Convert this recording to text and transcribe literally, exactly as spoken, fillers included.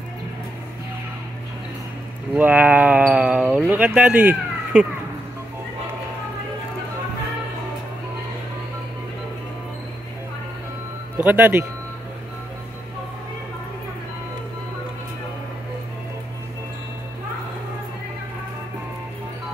Wow, look at Daddy. Look at Daddy.